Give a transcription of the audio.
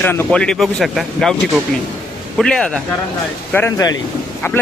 मित्रांनो, क्वालिटी बघू शकता, गावठी कोकणी. कुठले दादा? करंजाळी. आपला.